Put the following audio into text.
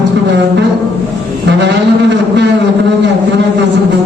అంటే మన వాళ్ళ మీద ఎక్కువ ఎక్కడైనా తీరా కేసులు.